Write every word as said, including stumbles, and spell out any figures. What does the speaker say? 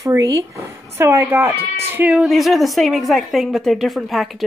Free. So I got two. These are the same exact thing, but they're different packages.